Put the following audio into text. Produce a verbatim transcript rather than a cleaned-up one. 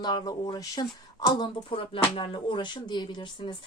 Bunlarla uğraşın, alın bu problemlerle uğraşın diyebilirsiniz.